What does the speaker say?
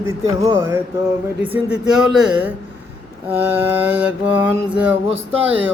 দিতে হয়। তো মেডিসিন দিতে হলে এখন যে অবস্থা, এই।